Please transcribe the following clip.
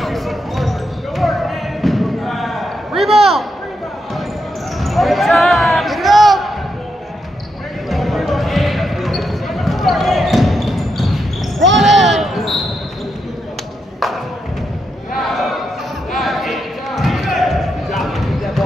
Rebound! Good job! Get it up! Run it!